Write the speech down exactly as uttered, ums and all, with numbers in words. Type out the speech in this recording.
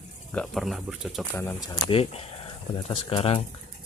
Nggak pernah bercocok tanam cabai, ternyata sekarang.